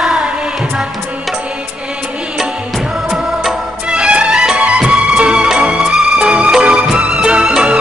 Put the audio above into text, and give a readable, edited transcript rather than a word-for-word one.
हक के शहीदों।